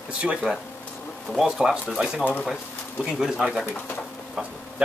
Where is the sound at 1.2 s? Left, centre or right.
Centre.